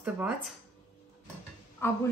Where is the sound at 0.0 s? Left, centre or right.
Centre.